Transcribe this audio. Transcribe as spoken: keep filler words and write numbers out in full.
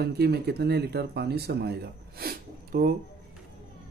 टंकी में कितने लीटर पानी समाएगा? तो।